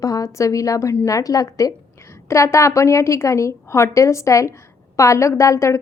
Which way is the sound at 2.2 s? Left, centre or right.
Left.